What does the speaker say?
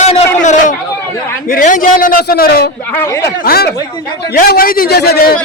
వస్తున్నారు? మీరు ఏం చేయాలని వస్తున్నారు? ఏ వైద్యం చేసేది?